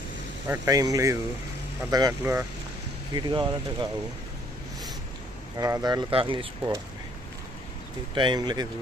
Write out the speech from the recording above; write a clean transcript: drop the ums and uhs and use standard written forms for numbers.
నాకు టైం లేదు. అర్ధ గంటలో హీట్ కావాలంటే కావు, మనం అర్ధ గంటలో తాను చేసిపోవాలి. ఈ టైం లేదు.